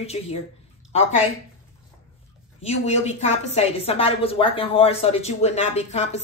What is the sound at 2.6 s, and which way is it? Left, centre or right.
A woman's voice, left.